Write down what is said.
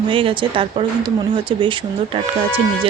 হয়ে গেছে, তারপরেও কিন্তু মনে হচ্ছে বেশ সুন্দর টাটকা আছে। নিজের।